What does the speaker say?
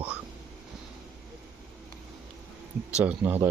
Це, нагадаю,